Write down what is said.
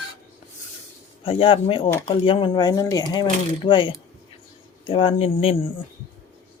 พยาธิไม่ออกก็เลี้ยงมันไว้นั่นแหละให้มันอยู่ด้วย แต่ว่าเน้นๆ